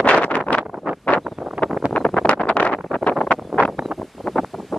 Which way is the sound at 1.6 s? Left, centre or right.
Right.